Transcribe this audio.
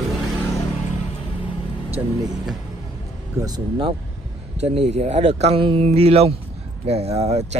Chân nỉ đây, cửa sổ nóc, chân nỉ thì đã được căng ni lông để tránh.